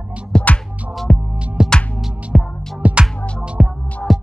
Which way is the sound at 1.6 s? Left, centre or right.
Right.